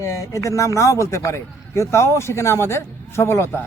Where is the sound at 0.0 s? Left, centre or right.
Left.